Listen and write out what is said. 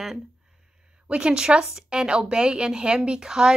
We can trust and obey in him because